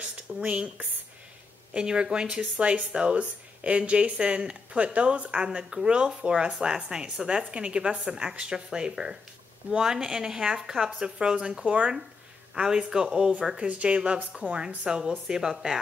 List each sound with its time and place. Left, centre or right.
0.0 s speech: right; by 15.8 s centre